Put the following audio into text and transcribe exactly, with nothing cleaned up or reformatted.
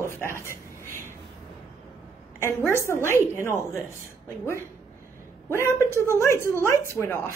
Of that. And where's the light in all this? Like, where, what happened to the lights? The lights went off.